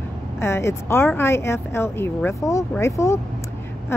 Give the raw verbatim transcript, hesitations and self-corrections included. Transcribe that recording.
Uh, it's R I F L E, rifle, rifle.